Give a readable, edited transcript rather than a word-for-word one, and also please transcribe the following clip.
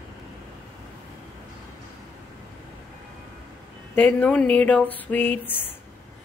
There is no need of sweets.